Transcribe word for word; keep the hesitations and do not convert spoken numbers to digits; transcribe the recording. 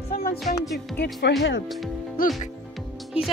Someone's trying to get for help. Look, he's.